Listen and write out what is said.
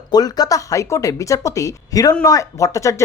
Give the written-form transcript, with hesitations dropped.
কলকাতা হাইকোর্টের বিচারপতি হিরণ্ময় ভট্টাচার্যের।